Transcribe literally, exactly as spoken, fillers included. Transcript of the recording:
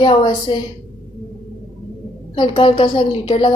हुआ ऐसे हल्का हल्का सा ग्लिटर लगा।